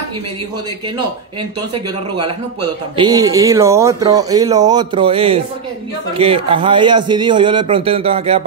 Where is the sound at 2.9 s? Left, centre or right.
Centre.